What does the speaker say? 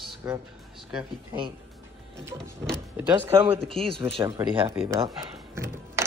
Scruffy paint. It does come with the keys, which I'm pretty happy about.